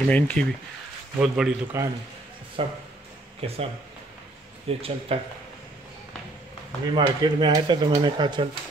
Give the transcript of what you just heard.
में इनकी भी बहुत बड़ी दुकान है, सब के सब ये चलता है। अभी मार्केट में आया था तो मैंने कहा चल।